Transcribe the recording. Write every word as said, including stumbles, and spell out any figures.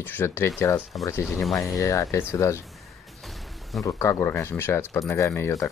Уже третий раз, обратите внимание, я опять сюда же. Ну, тут Кагура, конечно, мешается под ногами, ее так.